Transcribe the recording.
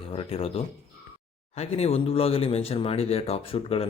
ಹೊರಟಿರೋದು. ಹಾಗೆಯೇ ಒಂದು ವ್ಲಾಗಲ್ಲಿ ಮೆನ್ಷನ್ ಮಾಡಿದೆ ಟಾಪ್ ಶೂಟ್ಗಳನ್ನು.